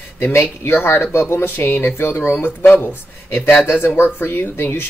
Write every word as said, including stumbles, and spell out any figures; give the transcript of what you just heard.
Then make your heart a bubble machine and fill the room with bubbles. If that doesn't work for you, then you should